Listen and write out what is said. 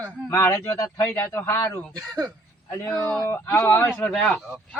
મારે જોતા થઈ જાય તો સારું. અલ્યો, આવો આવો ઈશ્વરભાઈ, આવો.